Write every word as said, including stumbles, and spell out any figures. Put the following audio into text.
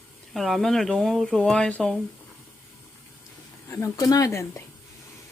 제가 라면을 너무 좋아해서 라면 끊어야 되는데.